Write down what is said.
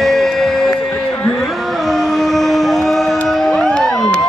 Grove.